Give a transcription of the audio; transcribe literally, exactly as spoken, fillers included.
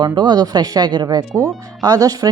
ಅದು ಫ್ರೆಶ್ ಆಗಿರಬೇಕು ಆದಷ್ಟು. ಫ್ರೆಶ್.